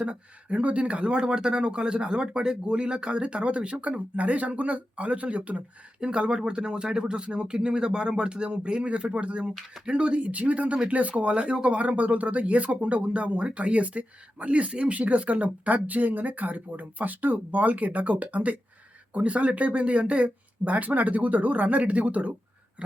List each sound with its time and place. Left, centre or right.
0.0 s speech: right
11.8 s speech: right